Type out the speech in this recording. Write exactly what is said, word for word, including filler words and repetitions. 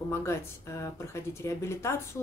Помогать э, проходить реабилитацию.